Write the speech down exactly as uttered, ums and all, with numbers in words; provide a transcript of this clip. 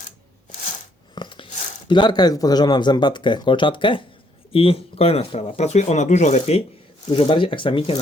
Pilarka jest wyposażona w zębatkę kolczatkę i kolejna sprawa. Pracuje ona dużo lepiej, dużo bardziej aksamitnie.